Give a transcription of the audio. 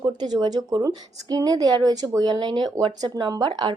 করতে যোগাযোগ করুন। স্ক্রিনে দেওয়া রয়েছে বই অনলাইনের হোয়াটসঅ্যাপ নাম্বার আর।